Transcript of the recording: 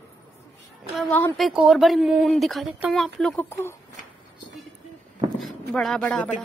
मैं वहां पे एक और बार मून दिखा देता हूँ आप लोगों को, बड़ा बड़ा बड़ा।